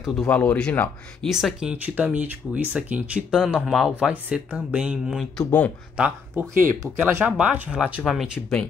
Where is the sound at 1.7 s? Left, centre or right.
Right.